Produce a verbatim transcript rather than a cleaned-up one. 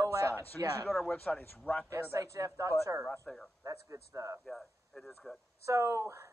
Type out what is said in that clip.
As soon as you go to our website, it's right there. S H F dot church. Right there. That's good stuff. Yeah, it is good. So.